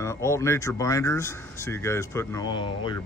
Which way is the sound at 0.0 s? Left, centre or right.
Centre.